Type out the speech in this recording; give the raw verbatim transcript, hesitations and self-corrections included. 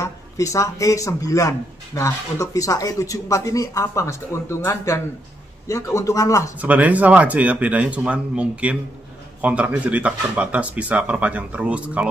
Visa E sembilan. Nah, untuk visa E tujuh empat ini apa, Mas, keuntungan dan ya keuntungan lah. Sebenarnya sama aja ya, bedanya cuman mungkin kontraknya jadi tak terbatas, bisa perpanjang terus. Kalau